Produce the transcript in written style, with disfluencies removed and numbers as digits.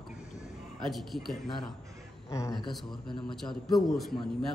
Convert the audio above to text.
کبوتر۔ اج کی کرنا رہا۔ میں کہا 100 روپے نا مچا تے پیور عثمانی۔ میں۔